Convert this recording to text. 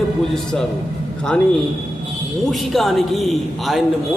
పూజిస్తారు. కానీ మూషికానికి ఆయన్ని.